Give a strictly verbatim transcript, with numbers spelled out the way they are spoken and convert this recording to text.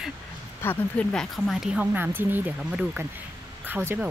พาเพื่อนๆแวะเข้ามาที่ห้องน้ำที่นี่เดี๋ยวเรามาดูกัน เขาจะแบบ